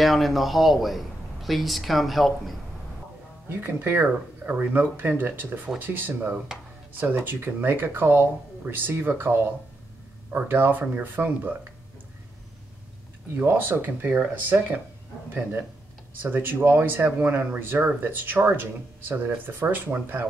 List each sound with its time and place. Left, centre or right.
0.0 s a man's voice: centre
3.4 s speech: right
13.4 s speech: right
16.2 s speech: right